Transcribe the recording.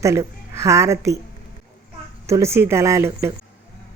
హారతి, తులసి దళాలు.